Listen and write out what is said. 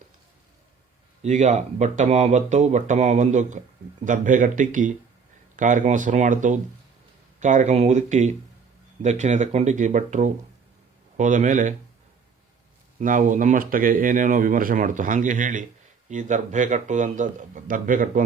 ಈಗ ಭಟ್ಟಮಾವ ಬತ್ತವು, ಭಟ್ಟಮಾವ ಬಂದು ದರ್ಭೆ ಕಟ್ಟಿಕ್ಕಿ ಕಾರ್ಯಕ್ರಮ ಶುರು ಮಾಡ್ತವು. ಕಾರ್ಯಕ್ರಮ ಮುಗಿದಕ್ಕಿ ದಕ್ಷಿಣೆ ತಕ್ಕೊಂಡಿಕ್ಕಿ ಭಟ್ರು ಹೋದ ಮೇಲೆ ನಾವು ನಮ್ಮಷ್ಟಕ್ಕೆ ಏನೇನೋ ವಿಮರ್ಶೆ ಮಾಡ್ತು. ಹಾಗೆ ಹೇಳಿ ಈ ದರ್ಭೆ ಕಟ್ಟುವಂಥ.